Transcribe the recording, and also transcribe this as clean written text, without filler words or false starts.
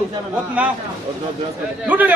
పోతుందా? 170.